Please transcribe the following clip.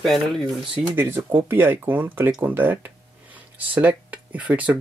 Panel, you will see there is a copy icon, click on that. Select if it's a